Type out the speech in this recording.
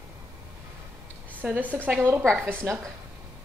So this looks like a little breakfast nook.